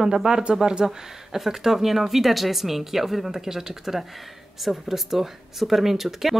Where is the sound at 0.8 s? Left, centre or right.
Centre.